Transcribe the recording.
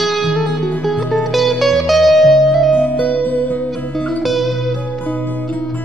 (no speech)